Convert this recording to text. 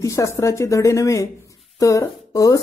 नीतिशास्त्राचे धडे नव्हे तर.